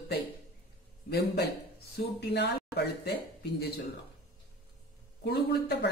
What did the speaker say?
சொத்தை வெம்பல் சூட்டினால் பழுத்த பிஞ்ச சொல்றோம். குளுகுளுத்த.